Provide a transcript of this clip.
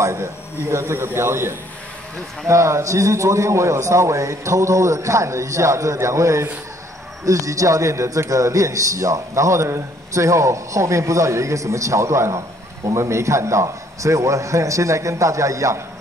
的一个这个表演。那其实昨天我有稍微偷偷的看了一下这两位日籍教练的这个练习啊，然后呢，最后后面不知道有一个什么桥段啊，我们没看到，所以我现在跟大家一样。